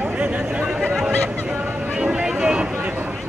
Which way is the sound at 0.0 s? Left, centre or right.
Right.